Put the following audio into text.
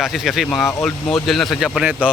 Chassis kasi mga old model na sa Japan ito.